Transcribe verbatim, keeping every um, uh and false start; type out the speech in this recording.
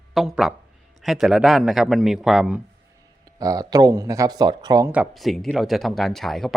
ต้องปรับให้แต่ละด้านนะครับ มันมีความ เอ่อตรงนะครับ สอดคล้องกับสิ่งที่เราจะทำการฉายเข้าไป